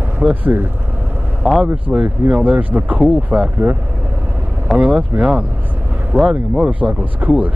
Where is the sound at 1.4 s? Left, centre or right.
Centre.